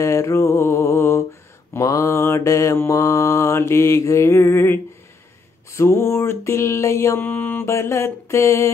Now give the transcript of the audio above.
மாட மாளிகள் சூழ்தில்லையம்பலத்தே.